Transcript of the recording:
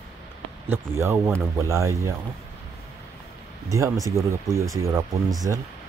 Lakuyawan ang balaya oh. Diha man siguro kapuyo si Rapunzel.